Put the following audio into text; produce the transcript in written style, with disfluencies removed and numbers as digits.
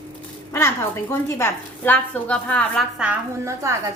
มาดามเถาเป็นคนที่แบบรักสุขภาพรักษาหุ่นเนาะจ้าก็